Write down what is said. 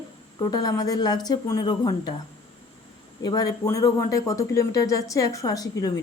Total আমাদের লাগছে 15 ঘন্টা। এবারে 15 ঘন্টায় কত কিলোমিটার যাচ্ছে? 180 কিলোমিটার।